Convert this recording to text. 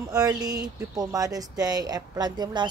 Early before Mother's Day. I planted them last.